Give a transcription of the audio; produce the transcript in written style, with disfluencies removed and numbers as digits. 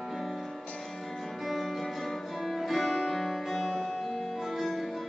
(no speech)